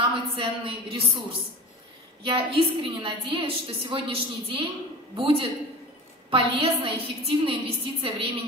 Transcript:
Самый ценный ресурс. Я искренне надеюсь, что сегодняшний день будет полезная, эффективная инвестиция времени.